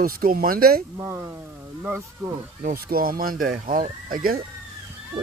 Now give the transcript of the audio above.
To school Monday? No school. No school on Monday. I guess.